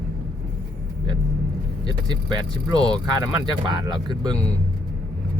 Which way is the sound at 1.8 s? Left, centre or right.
Centre.